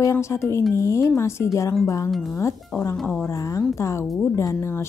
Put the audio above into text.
Yang satu ini masih jarang banget orang-orang tahu dan.